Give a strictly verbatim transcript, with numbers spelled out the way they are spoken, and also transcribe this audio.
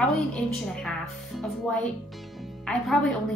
Probably an inch and a half of white. I probably only